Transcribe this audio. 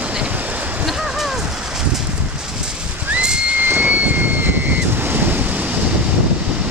Nee.